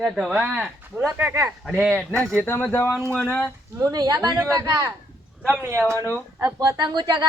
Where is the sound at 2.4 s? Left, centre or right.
Left.